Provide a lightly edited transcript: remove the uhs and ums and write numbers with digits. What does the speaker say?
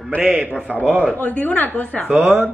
Hombre, por favor. Os digo una cosa. Son.